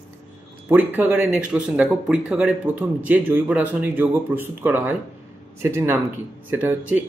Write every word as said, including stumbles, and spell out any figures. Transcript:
পরীক্ষাগারে next question দেখো, পরীক্ষাগারে প্রথম যে জৈব রাসায়নিক যৌগ প্রস্তুত করা হয় সেটির নাম কি? সেটা হচ্ছে।